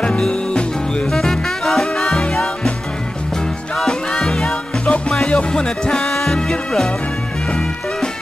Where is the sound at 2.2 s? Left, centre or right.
Centre.